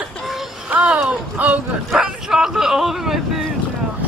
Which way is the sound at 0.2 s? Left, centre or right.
Centre.